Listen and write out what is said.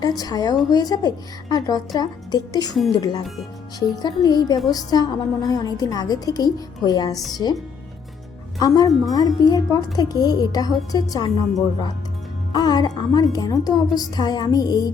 ছায়াও হয়ে যাবে আর রথটা দেখতে সুন্দর লাগবে। সেই কারণে এই ব্যবস্থা আমার মনে হয় অনেকদিন আগে থেকেই হয়ে আসছে। আমার মার বিয়ের পর থেকে এটা হচ্ছে 4 নম্বর রথ। আর আমার জ্ঞানত অবস্থায় আমি এই